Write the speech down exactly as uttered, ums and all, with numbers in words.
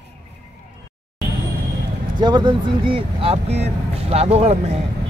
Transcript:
जयवर्धन सिंह जी, आपकी राघोगढ़ में।